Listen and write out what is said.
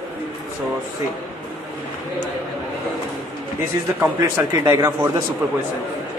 So see, this is the complete circuit diagram for the superposition.